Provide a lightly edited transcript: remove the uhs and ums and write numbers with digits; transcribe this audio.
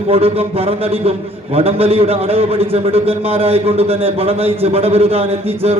ഒടുക്കം പറന്നടിക്കും. വടംവലിയുടെ അടവ് പഠിച്ച മിടുക്കന്മാരായിക്കൊണ്ട് തന്നെ പടനയിച്ച് പടപൊരുതാൻ എത്തിച്ചേർന്നു.